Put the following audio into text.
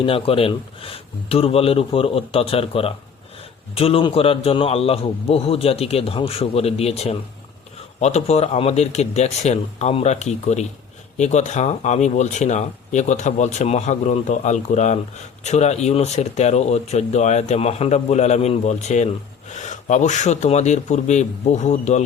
ঘৃণা করেন দুর্বলের উপর অত্যাচার করা। জুলুম করার জন্য আল্লাহ বহু জাতিকে ধ্বংস করে দিয়েছেন। অতঃপর আমাদেরকে দেখছেন আমরা কি করি। এ কথা আমি বলছি না, এ কথা বলছে মহাগ্রন্থ আল কুরআন। সূরা ইউনুসের 13 ও 14 আয়াতে মহান রাব্বুল আলামিন বলছেন, অবশ্য তোমাদের পূর্বে বহু দল।